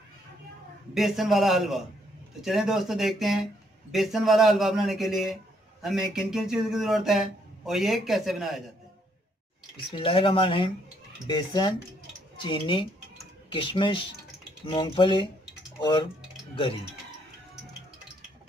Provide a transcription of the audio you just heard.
बेसन वाला हलवा। तो चलें दोस्तों, देखते हैं बेसन वाला हलवा बनाने के लिए हमें किन किन चीज़ों की ज़रूरत है और ये कैसे बनाया जाता है। बिस्मिल्लाहिर्रहमानिर्रहीम। बेसन, चीनी, किशमिश, मूंगफली और गरी।